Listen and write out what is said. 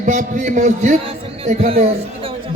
বাবরি মসজিদ এখানে।